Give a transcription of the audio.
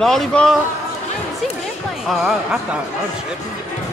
Volleyball? Yeah, she been playing. Oh, I thought I'm tripping.